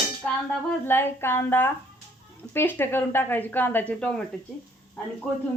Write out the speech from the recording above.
कांदा भाजलाय, कांदा पेस्ट करून टाकायची कांदाची, टोमॅटोची आणि कोथिंबीर.